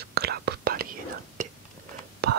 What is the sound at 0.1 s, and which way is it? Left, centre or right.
Whispering, right.